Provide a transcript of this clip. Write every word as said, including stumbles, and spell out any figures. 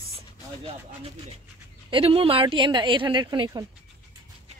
এইটো মোৰ মাৰুতি এইট হাণ্ড্ৰেডখন এইখন।